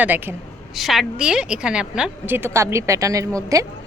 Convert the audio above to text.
দেখেন শার্ট দিয়ে এখানে আপনার যেহেতু কাবলি প্যাটার্নের মধ্যে।